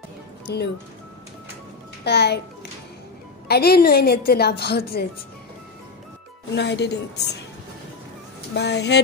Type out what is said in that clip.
No. Like, I didn't know anything about it. No, I didn't. But I heard.